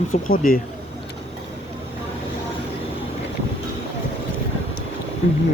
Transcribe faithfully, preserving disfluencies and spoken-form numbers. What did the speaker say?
ซุปโคตรดี อื้อหือ